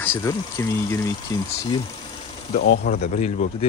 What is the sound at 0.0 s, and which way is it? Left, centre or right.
Speech, centre.